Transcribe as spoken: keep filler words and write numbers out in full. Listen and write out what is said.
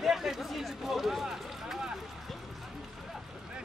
Дихай, всі інші пробують.